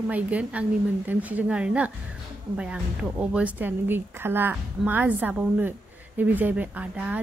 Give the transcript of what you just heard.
फोरमायगोन आंनि मोन्दांथिजों आरोना। ओमफ्राय आंथ' अबस्थायानो गैखाला, मा जाबावनो। नैबे जाहैबाय आदा।